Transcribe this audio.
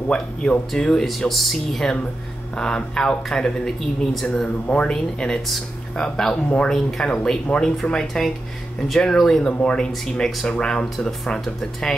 What you'll do is you'll see him out kind of in the evenings and in the morning, and it's about morning, kind of late morning for my tank. And generally in the mornings he makes a round to the front of the tank.